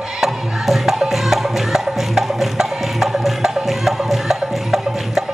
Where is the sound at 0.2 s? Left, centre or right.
Centre.